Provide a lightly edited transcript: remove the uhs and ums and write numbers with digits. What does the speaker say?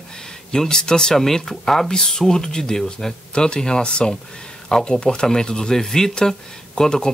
E um distanciamento absurdo de Deus, né? Tanto em relação ao comportamento dos levitas, quanto ao